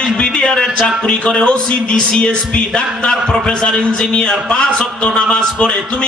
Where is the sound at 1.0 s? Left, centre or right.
Left.